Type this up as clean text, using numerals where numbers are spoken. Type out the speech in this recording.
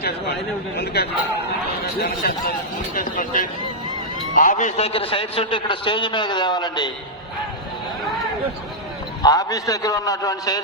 Office దగ్గర sides ఉంటే ఇక్కడ స్టేజ్ మీద తేవాలండి. ఆఫీస్ దగ్గర ఉన్నటువంటి సైడ్స్.